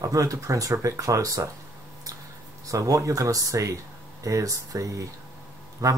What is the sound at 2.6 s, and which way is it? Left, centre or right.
Speech, right.